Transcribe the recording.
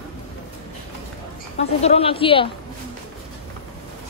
Masih turun lagi ya?